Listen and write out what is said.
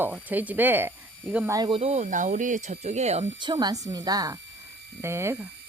저희 집에 이것 말고도 나울이 저쪽에 엄청 많습니다. 네.